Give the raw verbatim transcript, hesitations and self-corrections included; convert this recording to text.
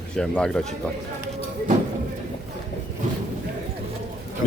Chciałem nagrać i tak.